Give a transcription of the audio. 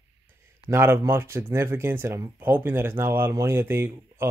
Not of much significance, and I'm hoping that it's not a lot of money that they